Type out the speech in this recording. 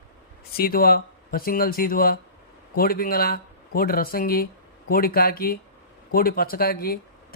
సీతువ, పసింగల్ సీతువ, కోడి పింగళ, కోడి రసంగి, కోడి కాకి, కోడి పచ్చకాకి.